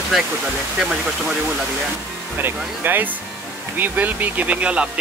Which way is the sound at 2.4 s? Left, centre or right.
Right.